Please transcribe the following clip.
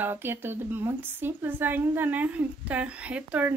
Aqui é tudo muito simples ainda, né? Tá retornando.